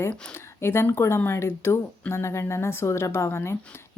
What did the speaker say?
ಇದನ್ನು ಕೂಡ ಮಾಡಿದ್ದು ನನ್ನ ಗಂಡನ ಸೋದರ ಭಾವನೆ.